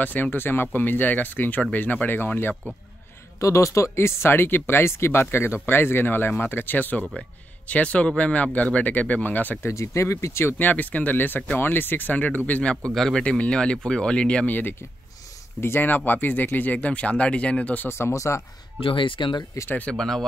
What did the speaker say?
Same to same आपको मिल जाएगा, screenshot भेजना पड़ेगा ओनली आपको। तो दोस्तों इस साड़ी की प्राइस की बात करें तो प्राइस रहने वाला है मात्र 600 रुपये। 600 रुपये में आप घर बैठे कहीं पे मंगा सकते हो। जितने भी पीछे उतने आप इसके अंदर ले सकते हो। ओनली 600 रुपीज़ में आपको घर बैठे मिलने वाली पूरी ऑल इंडिया में। ये देखिए डिज़ाइन आप वापस देख लीजिए, एकदम शानदार डिज़ाइन है दोस्तों। समोसा जो है इसके अंदर इस टाइप से बना हुआ।